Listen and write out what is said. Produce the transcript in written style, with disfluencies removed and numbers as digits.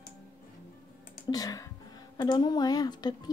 I don't know why I have to pee.